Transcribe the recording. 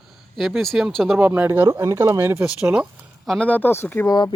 AP CM Chandrababu Naidu గారు ఎన్నికల మేనిఫెస్టోలో అన్నదాత సుఖీభవ,